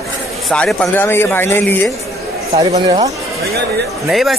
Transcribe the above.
15.5 में ये भाई ने लिए, 15.5। हाँ नहीं भाई।